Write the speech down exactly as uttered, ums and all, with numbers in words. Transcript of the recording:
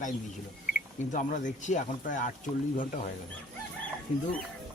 Time দিয়েছিল, কিন্তু আমরা দেখছি এখন প্রায় আটচল্লিশ ঘন্টা হয়ে গেছে, কিন্তু।